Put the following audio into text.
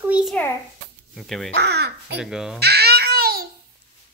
Squeeze her. Okay, wait. Ah. There you go.